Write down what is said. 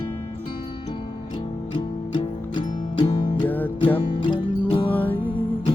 อย่าจับมันไว้